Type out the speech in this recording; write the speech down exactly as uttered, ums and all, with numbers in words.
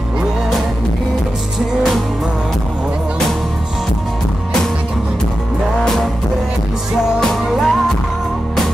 When it means too much. Never been so loud.